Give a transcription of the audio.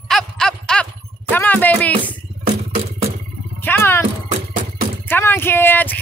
Up, up, up. Come on, babies. Come on. Come on, kids.